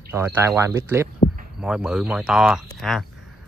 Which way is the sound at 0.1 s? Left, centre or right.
Centre.